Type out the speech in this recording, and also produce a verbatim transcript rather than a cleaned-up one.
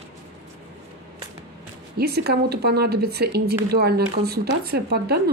Если кому-то понадобится индивидуальная консультация, по данному